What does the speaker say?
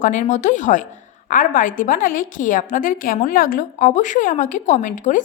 দোকানের মতোই হয়। আর বাড়িতে বানালে খেয়ে আপনাদের কেমন লাগলো অবশ্যই আমাকে কমেন্ট করে।